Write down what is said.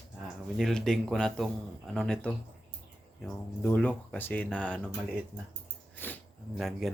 Winilding ko na tong ano nito, yung dulo kasi na ano maliit na. Lagyan.